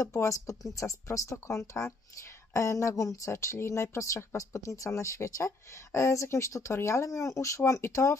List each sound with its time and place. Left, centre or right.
0.0 s speech: left